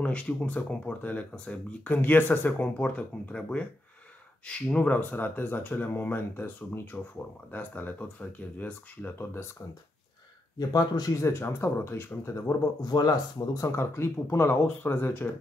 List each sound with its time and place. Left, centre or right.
0.0 s speech: left
2.8 s speech: centre; by 9.5 s left
10.7 s speech: left
11.2 s speech: left
12.3 s speech: left
13.7 s speech: left
14.8 s speech: left